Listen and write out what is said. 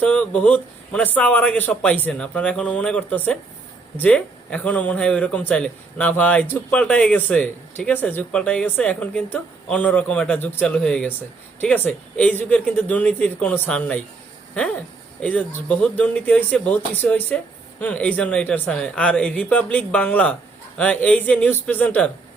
বহুত মানে চাওয়ার আগে সব পাইছেন। আপনারা এখনো মনে করতেছেন যে এখনো মনে হয় ওইরকম চাইলে, না ভাই, যুগ পাল্টায় গেছে, ঠিক আছে, যুগ পাল্টায় গেছে, এখন কিন্তু অন্যরকম একটা যুগ চালু হয়ে গেছে, ঠিক আছে। এই যুগের কিন্তু দুর্নীতির কোনো ছাড় নাই। হ্যাঁ, এই যে বহুত দুর্নীতি হয়েছে, বহুত কিছু হয়েছে, এই জন্য এটার ছাড় নাই। আর এই রিপাবলিক বাংলা, এই যে নিউজ প্রেজেন্টার।